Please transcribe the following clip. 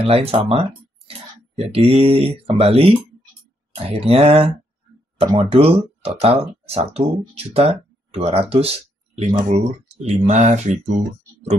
Lain sama. Jadi kembali akhirnya per modul total Rp1.255.000.